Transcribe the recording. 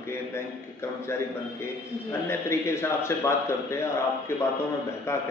के, बैंक के कर्मचारी बन के अन्य तरीके से आपसे बात करते हैं और आपके बातों में बहका।